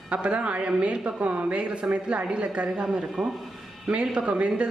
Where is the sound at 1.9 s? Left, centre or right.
Right.